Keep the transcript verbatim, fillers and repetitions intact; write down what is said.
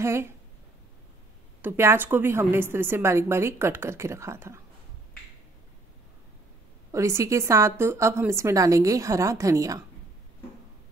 है। तो प्याज को भी हमने इस तरह से बारीक बारीक कट करके रखा था। और इसी के साथ अब हम इसमें डालेंगे हरा धनिया।